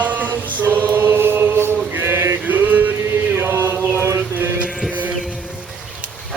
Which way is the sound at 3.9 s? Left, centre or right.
Right.